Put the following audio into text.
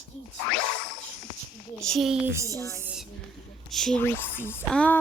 Şerefsiz. Şerefsiz. Aa.